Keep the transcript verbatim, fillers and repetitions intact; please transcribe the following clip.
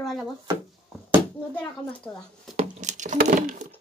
La voz. No te la comas toda.